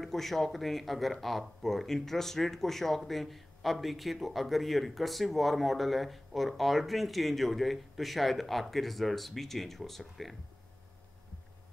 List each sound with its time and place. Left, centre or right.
0.0 s speech: centre